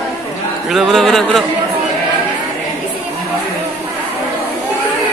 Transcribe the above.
Bro, bro, bro, bro.